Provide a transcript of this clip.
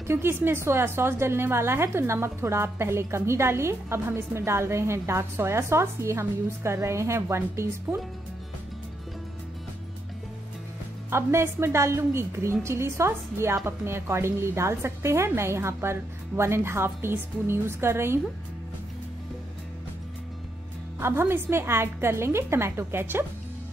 क्योंकि इसमें soya sauce डलने वाला है तो नमक थोड़ा आप पहले कम ही डालिए। अब हम इसमें डाल रहे हैं dark soya sauce, ये हम यूज कर रहे हैं 1 टीस्पून। अब मैं इसमें डाल लूंगी green chilli sauce, ये आप अपने अकॉर्डिंगली डाल सकते हैं। मैं यहाँ पर 1.5 टीस्पून यूज कर रही हूँ। अब हम इसमें ऐड कर लेंगे टमाटो केचप।